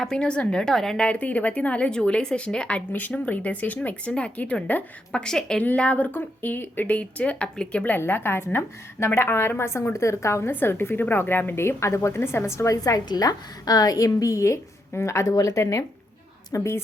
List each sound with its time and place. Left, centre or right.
0.0 s a woman's voice: centre
1.0 s a woman's voice: left
5.6 s speech: left
7.9 s a woman's voice: left
10.5 s a woman's voice: left
11.8 s a woman's voice: left
12.7 s a woman's voice: left
16.6 s a woman's voice: left